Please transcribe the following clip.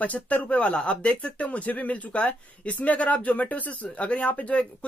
75 रुपए वाला, आप देख सकते हो मुझे भी मिल चुका है। इसमें अगर आप जोमेटो से अगर यहाँ पे जो है।